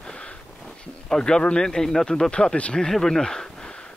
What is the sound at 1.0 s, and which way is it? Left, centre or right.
Speech, centre.